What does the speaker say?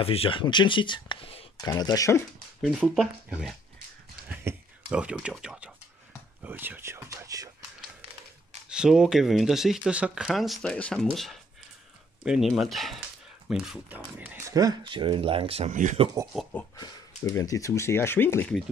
Und schön Sitz. Kann er das schon? Mit dem Futter? Komm her. So gewöhnt er sich, dass er kein Stress haben muss, wenn jemand mit dem Futter umgehen ist. Gell? Schön langsam. Da werden die Zuseher schwindlig, wie du.